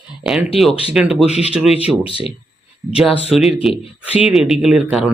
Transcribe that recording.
Antioxidant বৈশিষ্ট্য রয়েছে ওটসে, যা শরীরকে ফ্রি রেডিকেলের কারণে।